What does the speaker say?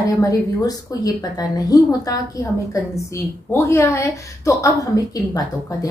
हमारे व्यूअर्स को ये पता नहीं होता कि हमें कंसीव हो गया है तो अब हमें किन बातों का ध्यान।